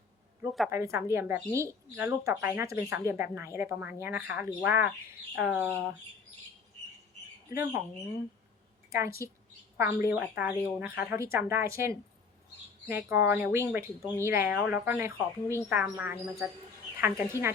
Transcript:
รูปต่อไปเป็นสามเหลี่ยมแบบนี้ แล้วรูปต่อไปน่าจะเป็นสามเหลี่ยมแบบไหนอะไรประมาณนี้นะคะ หรือว่า เรื่องของ การคิดความเร็วอัตราเร็วนะคะ เท่าที่จำได้เช่น นายกเนี่ยวิ่งไปถึงตรงนี้แล้ว แล้วก็นายขอเพิ่งวิ่งตามมาเนี่ยมันจะทันกันที่นา